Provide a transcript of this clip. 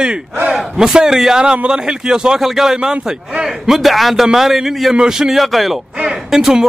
Masayr iyo anaa mudan xilkiiyo soo kalgalay maantay, mudda aan dhammaanaynin iyo mooshin iyo qaylo intuu.